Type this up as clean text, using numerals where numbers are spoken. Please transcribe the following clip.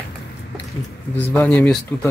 Wyzwaniem jest tutaj